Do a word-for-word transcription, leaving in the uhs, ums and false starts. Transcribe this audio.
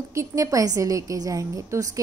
कितने पैसे लेके जाएंगे? तो उसके।